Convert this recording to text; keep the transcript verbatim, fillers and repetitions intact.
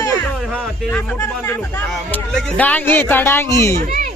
हा, ते मोठ बांधू नको. डांगी ता डांगी.